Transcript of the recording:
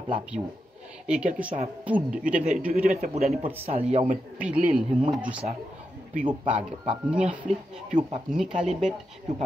La pye w. E kèlkeswa poud, yo te mèt fè poud a nenpòt sa li a, ou mèt pile l, se mwen ki di w sa, pye w pap ni anfle, pye w pap ni kale bèt, pye w pap.